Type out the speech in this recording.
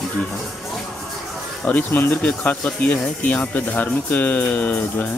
जी हाँ, और इस मंदिर की एक खास बात यह है कि यहाँ पे धार्मिक जो है।